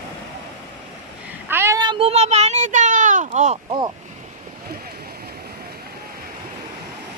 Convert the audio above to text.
Ayaw na bumaba nito. Oh.